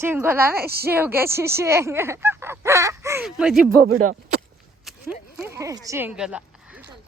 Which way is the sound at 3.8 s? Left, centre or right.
Right.